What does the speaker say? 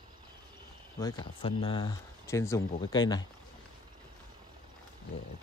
Với cả phân chuyên dùng của cái cây này để.